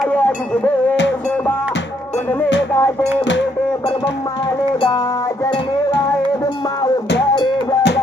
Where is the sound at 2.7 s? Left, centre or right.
Centre.